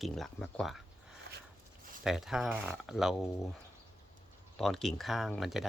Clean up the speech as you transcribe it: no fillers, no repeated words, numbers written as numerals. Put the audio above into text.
กิ่งหลักมากกว่า แต่ถ้าเรา ตอนกิ่งข้างมันจะได้